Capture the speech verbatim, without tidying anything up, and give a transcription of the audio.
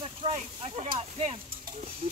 That's right. I forgot. Damn.